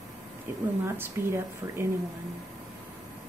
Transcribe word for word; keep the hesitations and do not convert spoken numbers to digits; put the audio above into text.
It will not speed up for anyone.